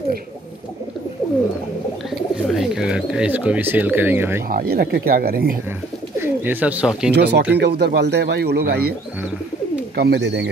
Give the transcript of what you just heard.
ये भाई का घर का, इसको भी सेल करेंगे भाई। हाँ, ये रख के क्या करेंगे। हाँ। ये सब शौकीन जो शौकीन कबूतर पालते हैं भाई वो लोग आइए, हाँ। कम में दे देंगे।